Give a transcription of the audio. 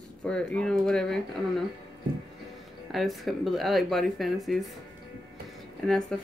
For, you know, whatever. I don't know. I just couldn't believe, I like body fantasies. And that's the